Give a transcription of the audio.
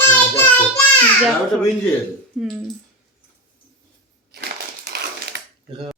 ওটা ব্রিঞ্জেল। হুম।